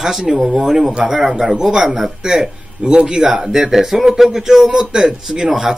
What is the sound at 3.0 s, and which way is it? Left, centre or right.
Speech, centre.